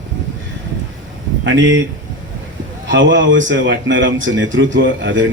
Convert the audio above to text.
आणि हवं हवंसं वाटणारं आमचं नेतृत्व आदरणीय.